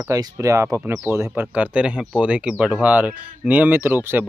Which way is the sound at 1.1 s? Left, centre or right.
Right.